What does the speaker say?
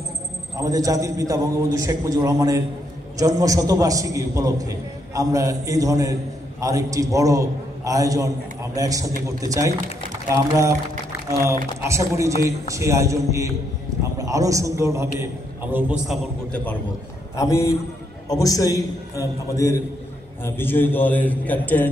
আমাদের জাতির পিতা বঙ্গবন্ধু শেখ মুজিবুর রহমানের জন্ম শতবার্ষিকী উপলক্ষে আমরা এই ধরনের আরেকটি বড় আয়োজন আমরা একসাথে করতে চাই। তা আমরা আশা করি যে সেই আয়োজনটি আমরা আরও সুন্দরভাবে আমরা উপস্থাপন করতে পারবো। আমি অবশ্যই আমাদের বিজয়ী দলের ক্যাপ্টেন।